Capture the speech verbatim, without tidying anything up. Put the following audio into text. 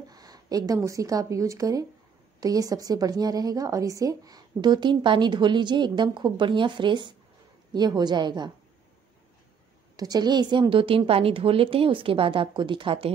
एकदम उसी का आप यूज करें तो ये सबसे बढ़िया रहेगा। और इसे दो तीन पानी धो लीजिए, एकदम खूब बढ़िया फ्रेश ये हो जाएगा। तो चलिए इसे हम दो तीन पानी धो लेते हैं, उसके बाद आपको दिखाते हैं।